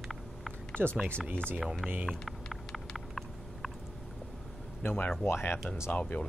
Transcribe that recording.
Just makes it easy on me. No matter what happens, I'll be able to